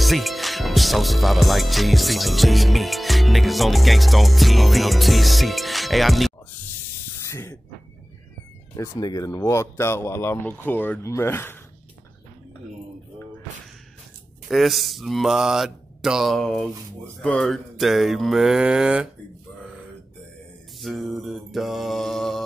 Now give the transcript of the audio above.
I'm a soul survivor like GC, believe me. Niggas only gangsta on TV and TC. Hey, I need. Oh, shit. This nigga done walked out while I'm recording, man. It's my dog's birthday, man. Happy birthday to the dog.